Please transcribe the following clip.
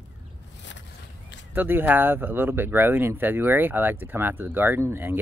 Still do have a little bit growing in February. I like to come out to the garden and get